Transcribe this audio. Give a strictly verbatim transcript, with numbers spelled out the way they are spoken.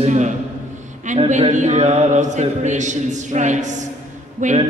And when the hour of separation strikes, when